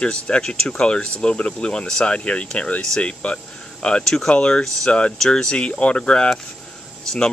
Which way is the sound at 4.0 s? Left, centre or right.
Centre.